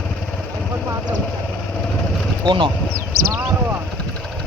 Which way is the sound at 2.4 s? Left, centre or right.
Right.